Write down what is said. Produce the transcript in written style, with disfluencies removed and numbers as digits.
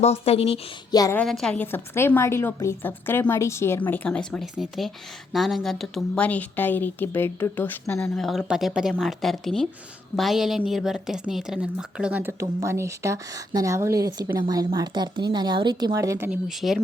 ಭಾವಿಸ್ತಾ ಇದ್ದೀನಿ. ಯಾರ್ಯಾರು ನನ್ನ ಚಾನಲ್ಗೆ ಸಬ್ಸ್ಕ್ರೈಬ್ ಮಾಡಿಲ್ವೋ, ಪ್ಲೀಸ್ ಸಬ್ಸ್ಕ್ರೈಬ್ ಮಾಡಿ, ಶೇರ್ ಮಾಡಿ, ಕಮೆಂಟ್ಸ್ ಮಾಡಿ ಸ್ನೇಹಿತರೆ. ನನಗಂತೂ ತುಂಬಾ ಇಷ್ಟ ಈ ರೀತಿ ಬ್ರೆಡ್ಡು ಟೋಸ್ಟ್ನ. ನಾನು ಯಾವಾಗಲೂ ಪದೇ ಪದೇ ಮಾಡ್ತಾ ಇರ್ತೀನಿ. ಬಾಯಲ್ಲೇ ನೀರು ಬರುತ್ತೆ ಸ್ನೇಹಿತರೆ. ನನ್ನ ಮಕ್ಳಿಗಂತೂ ತುಂಬಾ ಇಷ್ಟ. ನಾನು ಯಾವಾಗಲೂ ಈ ರೆಸಿಪಿನ ಮನೇಲಿ ಮಾಡ್ತಾ ಇರ್ತೀನಿ. ನಾನು ಯಾವ ರೀತಿ ಮಾಡಿದೆ ಅಂತ ನಿಮ್ಗೆ ಶೇರ್.